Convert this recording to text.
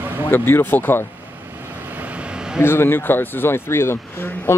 A beautiful car. These are the new cars. There's only 3 of them.